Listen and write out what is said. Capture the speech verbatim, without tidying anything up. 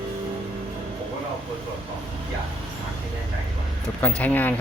ผมว่าเราควรตรวจสอบทุกอย่างอีกครั้งให้แน่ใจดีกว่า จบการใช้งาน